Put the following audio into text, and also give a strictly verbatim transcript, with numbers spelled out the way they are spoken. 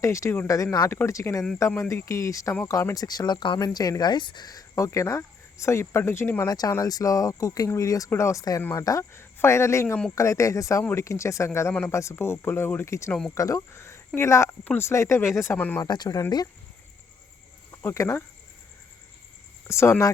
టేస్టీగా ఉంటుంది. నాటుకోడి చికెన్ ఎంతమందికి ఇష్టమో కామెంట్ సెక్షన్లో కామెంట్ చేయండి గాయస్, ఓకేనా? సో ఇప్పటి నుంచి మన ఛానల్స్లో కుకింగ్ వీడియోస్ కూడా వస్తాయన్నమాట. ఫైనల్లీ ఇంకా ముక్కలు అయితే వేసేసాం, ఉడికించేసాం కదా మనం పసుపు ఉప్పులో ఉడికించిన ముక్కలు ఇలా పులుసులో అయితే వేసేసామన్నమాట చూడండి, ఓకేనా? సో నాకు.